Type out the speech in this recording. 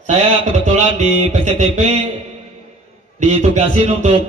Saya kebetulan di PCTP ditugasin untuk